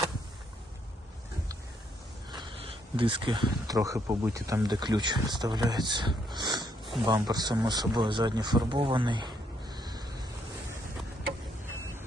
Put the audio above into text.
Диски трохи побиті там, де ключ вставляється. Бампер, само собою, задній фарбований.